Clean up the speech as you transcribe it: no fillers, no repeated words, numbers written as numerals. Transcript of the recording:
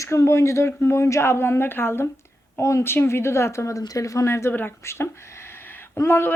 3 gün boyunca, 4 gün boyunca ablamda kaldım. Onun için video da atamadım. Telefonu evde bırakmıştım. Ondan dolayı.